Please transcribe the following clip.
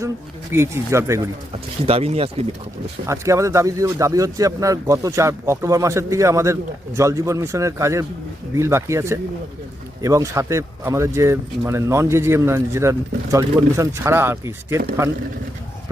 PHE Jalpaiguri. আচ্ছা, কি দাবি নিয়ে আজকে বিক্ষোভ প্রদর্শন? আজকে আমাদের দাবি হচ্ছে আপনার গত 4 অক্টোবর মাসের দিকে আমাদের জল জীবন মিশনের কাজের বিল বাকি আছে এবং সাথে আমাদের যে মানে নন জেজিএম, যেটা জল জীবন মিশন ছাড়া আর কি স্টেট ফান্ড।